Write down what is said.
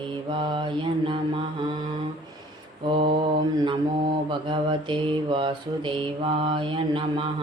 వాసుదేవాయ నమః. ఓం నమో భగవతే వాసుదేవాయ నమః.